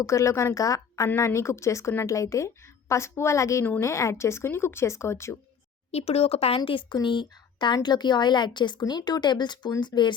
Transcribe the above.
కుక్కర్లో కనుక అన్నాన్ని కుక్ చేసుకున్నట్లయితే పసుపు అలాగే నూనె యాడ్ చేసుకుని కుక్ చేసుకోవచ్చు. ఇప్పుడు ఒక ప్యాన్ తీసుకుని దాంట్లోకి ఆయిల్ యాడ్ చేసుకుని 2 టేబుల్ స్పూన్స్.